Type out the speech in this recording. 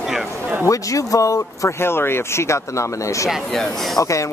Yeah. Would you vote for Hillary if she got the nomination? Yes. Yes. Okay, and